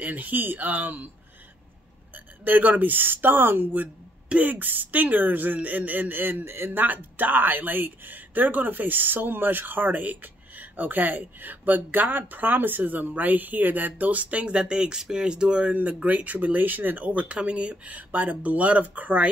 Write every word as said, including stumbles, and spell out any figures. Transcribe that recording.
And heat, um, they're gonna be stung with big stingers and, and, and, and, and not die. Like, they're gonna face so much heartache. Okay. But God promises them right here that those things that they experienced during the Great Tribulation and overcoming it by the blood of Christ.